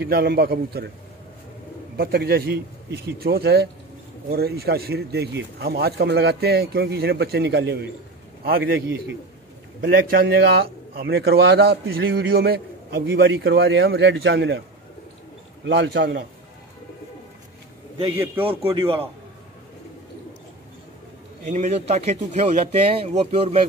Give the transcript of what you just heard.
कितना लंबा कबूतर है, बत्तख जैसी इसकी चोंच है। और इसका सिर देखिए, हम हाथ कम लगाते हैं क्योंकि इसने बच्चे निकाले हुए हैं। आँख देखिए इसकी, ब्लैक चांदने का हमने करवाया था पिछली वीडियो में, अब की बारी करवा रहे हैं हम रेड चांदना, लाल चांदना। देखिए प्योर कोडी वाला, इनमें जो ताखे तुखे हो जाते हैं वो प्योर।